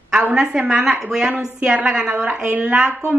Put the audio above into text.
A una semana voy a anunciar la ganadora en la